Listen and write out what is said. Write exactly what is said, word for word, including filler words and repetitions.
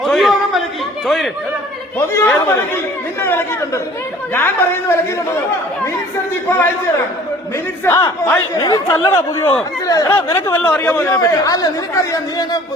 പൊതുയോഗം വിലക്കി. ചോയിര്. പൊതുയോഗം വിലക്കി. നിന്നെ വിലക്കിയിട്ടുണ്ട്. ഞാൻ പറയുന്നത് വിലക്കിയിട്ടുണ്ട്. മിനിറ്റ്സ് എടുത്ത് ഇപ്പൊ വായിച്ചു തരാം. മിനിറ്റ്സ്. ആ, മിനിറ്റ്സ് അല്ലടാ പൊതുയോഗം. എടാ, നിനക്ക് വല്ലതും അറിയാമോ ഇതിനെപ്പറ്റി? അല്ല, നിനക്കറിയാം. നീ എന്നെ.